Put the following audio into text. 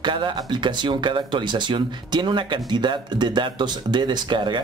Cada aplicación, cada actualización tiene una cantidad de datos de descarga.